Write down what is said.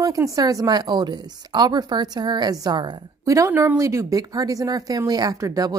One concerns my oldest. I'll refer to her as Zara. We don't normally do big parties in our family after double